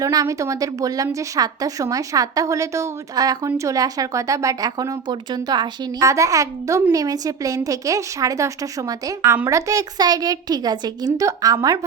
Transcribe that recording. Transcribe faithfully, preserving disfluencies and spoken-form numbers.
না, আমি তোমাদের বললাম যে সাতটার সময়, সাতটা হলে তো এখন চলে আসার কথা, বাট এখনো পর্যন্ত আসেনি। দাদা একদম নেমেছে প্লেন থেকে সাড়ে দশটার সময়তে। আমরা তো এক্সাইটেড ঠিক আছে, কিন্তু আমার।